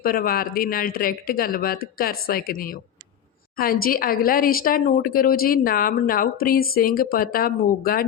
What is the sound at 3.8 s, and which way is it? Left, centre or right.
Speech, left.